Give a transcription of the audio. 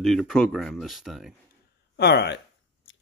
Do to program this thing. All right.